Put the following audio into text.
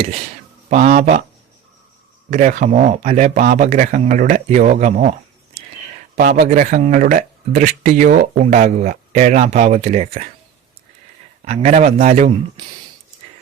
പാപഗ്രഹമോ അല്ലെ പാപഗ്രഹങ്ങളുടെ യോഗമോ പാപഗ്രഹങ്ങളുടെ ദൃഷ്ടിയോ ഉണ്ടാകുക ഏഴാം ഭാവത്തിലേക്ക്. അങ്ങനെ വന്നാലും.